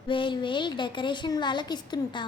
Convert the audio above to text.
వేలు వేలు డెకరేషన్ వాళ్ళకి ఇస్తుంటాం.